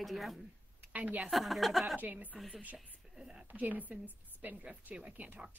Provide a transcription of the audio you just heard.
Idea. And yes, wondered about Jamieson's Spindrift too. I can't talk.